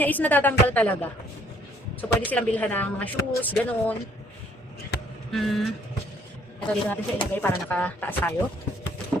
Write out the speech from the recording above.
Is natatanggal talaga. So, pwede silang bilhan ng mga shoes, ganun. Ito, dito natin siya ilagay para nakataas tayo.